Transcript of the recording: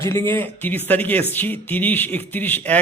দার্জিলিংয়ে 30 তারিখে এসছি, 30, 31, 1।